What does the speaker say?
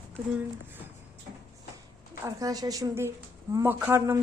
Arkadaşlar, şimdi makarnamızı